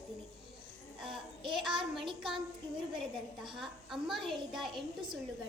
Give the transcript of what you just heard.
AR Manikanth ಇವರು ಬರೆದಂತಹ ಅಮ್ಮ ಹೇಳಿದ 8 ಸುಳ್ಳುಗಳು.